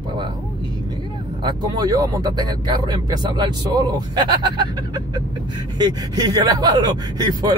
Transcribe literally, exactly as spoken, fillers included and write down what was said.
Para abajo y mira, haz como yo, montate en el carro y empieza a hablar solo. y, y grábalo y fue.